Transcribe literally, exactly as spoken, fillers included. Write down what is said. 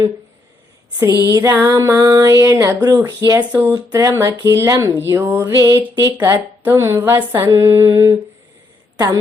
శ్రీరామాయణ గృహ్యసూత్రమఖిలం యో వేత్తి కర్తుం వసన్. తం.